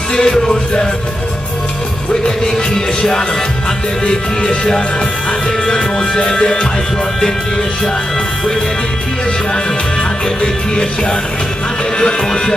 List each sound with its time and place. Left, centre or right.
0.1 s music: left
2.2 s music: left
4.0 s music: left
10.4 s music: left